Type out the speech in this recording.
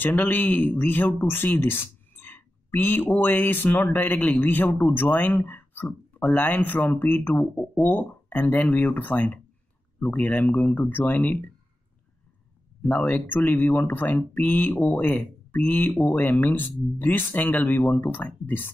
Generally we have to see this. POA is not directly, we have to join a line from P to O and then we have to find. Look here, I am going to join it. Now actually we want to find POA. POA means this angle we want to find, this.